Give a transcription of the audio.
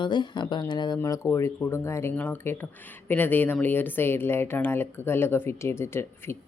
അപ്പോൾ അങ്ങനെ നമ്മൾ കോഴിക്കൂടും കാര്യങ്ങളൊക്കെ കേട്ടോ. പിന്നെ അതേ നമ്മൾ ഈ ഒരു സൈഡിലായിട്ടാണ് അലക്ക് കല്ലൊക്കെ ഫിറ്റ്.